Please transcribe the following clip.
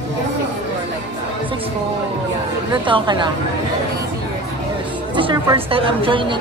6'4" like that. 6'4". Ilan taon ka na? Is this your first time I'm joining?